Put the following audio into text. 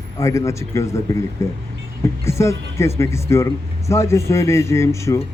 Aydın Açıkgöz'le birlikte. Bir kısa kesmek istiyorum. Sadece söyleyeceğim şu.